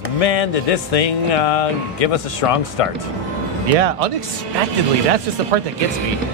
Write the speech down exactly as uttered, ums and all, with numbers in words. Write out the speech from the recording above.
Man, did this thing uh, give us a strong start. Yeah, unexpectedly. That's just the part that gets me.